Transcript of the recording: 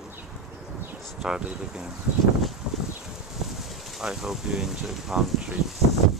Start it again. I hope you enjoy palm trees.